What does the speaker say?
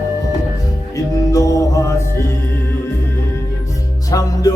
인도하시 참.